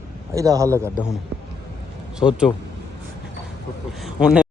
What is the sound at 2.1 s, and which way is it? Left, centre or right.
Speech, centre.